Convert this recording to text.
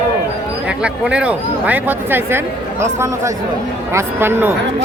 1 লাখ 15। ভাই, কত চাইছেন? 55 চাইছি। 55।